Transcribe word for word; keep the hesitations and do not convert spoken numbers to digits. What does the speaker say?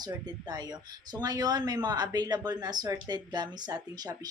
Assorted tayo. So ngayon, may mga available na assorted gummies sa ating Shopee.